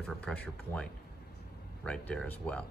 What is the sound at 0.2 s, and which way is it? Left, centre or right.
Speech, centre.